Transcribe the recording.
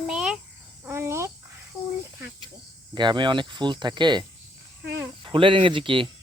অনেক ফুল থাকে। গ্রামে অনেক ফুল থাকে। হ্যাঁ। ফুলের ইংরেজি কি?